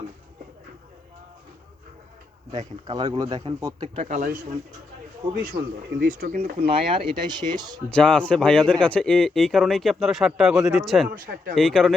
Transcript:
দেখেন কালারগুলো দেখেন, প্রত্যেকটা কালারই খুবই সুন্দর, কিন্তু স্টক কিন্তু নাই আর, এটাই শেষ। যা আছে ভাইয়াদের কাছে। এই কারণেই কি আপনারা 60 টাকা গজে দিচ্ছেন? আমরা 60 টাকা। এই কারণে।